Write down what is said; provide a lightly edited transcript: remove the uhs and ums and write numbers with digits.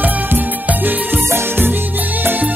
Y no puedo vivir.